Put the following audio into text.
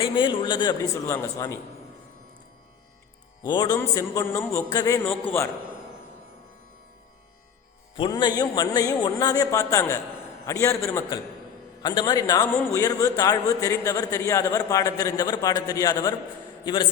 மேல் உள்ளது அப்படின்னு சொல்லுவாங்க சுவாமி. ஓடும் செம்பொன்னும் ஒக்கவே நோக்குவார். பொன்னையும் மண்ணையும் ஒன்னாவே பார்த்தாங்க அடியார் பெருமக்கள். அந்த மாதிரி நாமும் உயர்வு தாழ்வு தெரிந்தவர் தெரியாதவர், பாடத் தெரிந்தவர் பாடத் தெரியாதவர், இவர்.